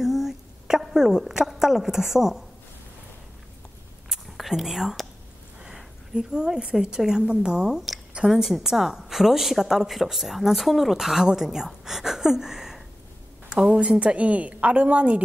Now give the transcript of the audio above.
쫙 달라붙었어. 그랬네요. 그리고 입술 위쪽에 한 번 더. 저는 진짜 브러쉬가 따로 필요 없어요. 난 손으로 다 하거든요. 어우, 진짜 이 아르마니.